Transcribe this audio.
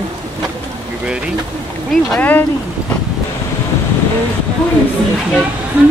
You ready? We ready.